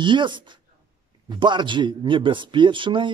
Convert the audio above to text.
Jest bardziej niebezpiecznej.